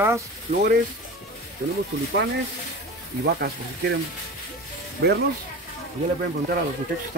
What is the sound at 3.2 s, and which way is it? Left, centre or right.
Speech, right.